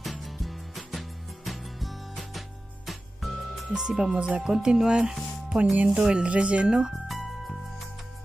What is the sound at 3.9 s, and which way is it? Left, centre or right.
Speech, centre.